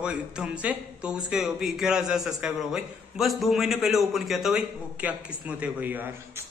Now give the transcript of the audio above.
एकदम से, तो उसके अभी 11,000 सब्सक्राइबर हो गए। बस 2 महीने पहले ओपन किया था भाई। वो क्या किस्मत है भाई यार।